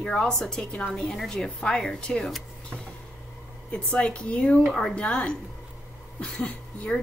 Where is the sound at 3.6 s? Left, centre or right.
Centre.